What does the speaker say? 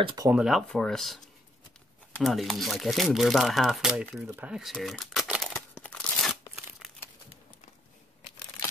It's pulling it out for us. Not even, like, I think we're about halfway through the packs here.